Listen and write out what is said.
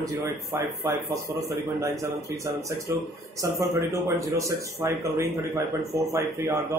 0855, phosphorus 30.973762, sulfur 32.065, chlorine 35.453, argon.